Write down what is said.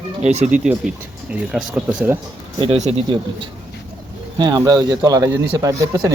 এই হচ্ছে দ্বিতীয় পিঠ, এই যে কাজ করতেছে এরা, এটা হচ্ছে দ্বিতীয় পিঠ। হ্যাঁ, আমরা ওই যে তলার এই যে নিচে পাইপ দেখতেছেন।